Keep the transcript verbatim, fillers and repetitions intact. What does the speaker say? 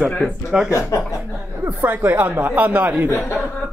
Up here. Okay. Frankly, I'm not. I'm not either.